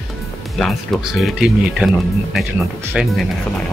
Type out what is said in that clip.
ร้านสะดวกซื้อที่มีถนนในถนนทุกเส้นเลยนะสมัย